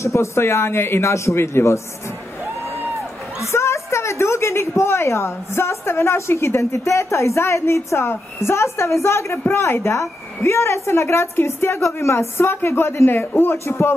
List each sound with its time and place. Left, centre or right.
0.0 s a woman's voice: left
3.3 s a woman's voice: left